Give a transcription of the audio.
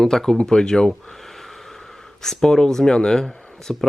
No taką bym powiedział sporą zmianę. Co